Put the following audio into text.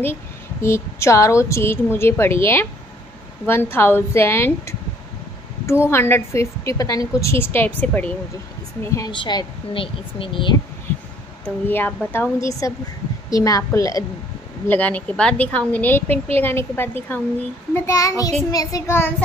ये चारों चीज़ मुझे पड़ी है 1250, पता नहीं कुछ इस टाइप से पड़ी है मुझे। इसमें है शायद, नहीं इसमें नहीं है। तो ये आप बताओ मुझे सब, ये मैं आपको लगाने के बाद दिखाऊंगी, नेल पेंट भी लगाने के बाद दिखाऊंगी। पता नहीं इसमें से कौन सा।